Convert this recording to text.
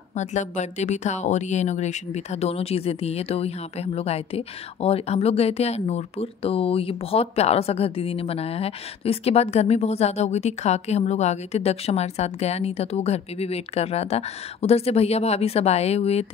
मतलब बर्थडे भी था और ये इनॉग्रेशन भी था, दोनों चीज़ें थी ये। तो यहाँ पे हम लोग आए थे और हम लोग गए थे नूरपुर। तो ये बहुत प्यारा सा घर दीदी ने बनाया है। तो इसके बाद गर्मी बहुत ज़्यादा हो गई थी, खा के हम लोग आ गए थे। दक्ष हमारे साथ गया नहीं था तो वो घर पे भी वेट कर रहा था। उधर से भैया भाभी सब आए हुए थे।